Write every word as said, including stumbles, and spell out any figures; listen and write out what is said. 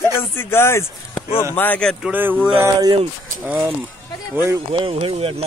You can see, guys. Oh my God! Today we are in um where where where we are now.